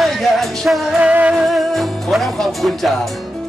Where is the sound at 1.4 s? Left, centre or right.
Centre.